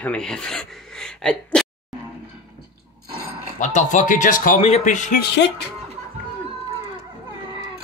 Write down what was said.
What the fuck, you just called me a piece of shit?